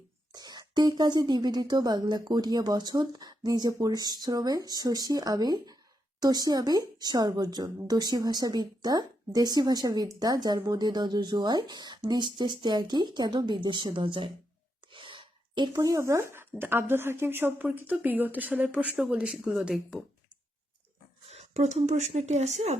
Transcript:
তে কাজে নিবেদিত বাংলা করিয়া বচন, নিজে পরিশ্রমে শশী আমি তসি আমি সর্বজন। দোষী ভাষা বিদ্যা দেশি ভাষা বিদ্যা যার মনে নজুয়ায়, নিস্তেজ ত্যাগী কেন বিদেশে ন যায়। এরপরে আমরা আব্দুল হাকিম সম্পর্কিত বিগত সালের প্রশ্নগুলো দেখব। প্রথম প্রশ্নটি আছে,